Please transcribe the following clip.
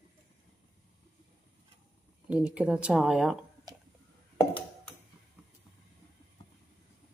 എനിക്കിതാ ചായ.